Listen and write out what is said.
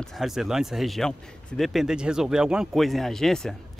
Herzelândia, essa região, se depender de resolver alguma coisa em agência,